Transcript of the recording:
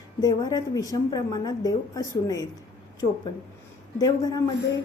देव्हाऱ्यात विषम प्रमाणात देव असू नयेत. 54. देवघरामध्ये.